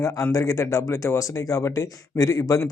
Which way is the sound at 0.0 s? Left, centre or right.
Left.